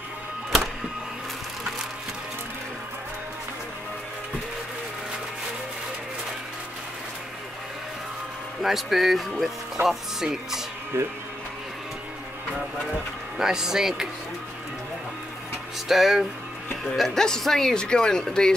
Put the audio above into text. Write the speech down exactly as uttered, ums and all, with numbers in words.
Nice booth with cloth seats. Yep. Nice sink. Stove. That, that's the thing, is you go in these.